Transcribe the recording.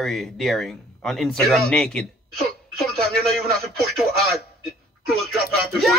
Daring on Instagram, naked. So sometimes you don't even have to push too hard. The clothes drop off before.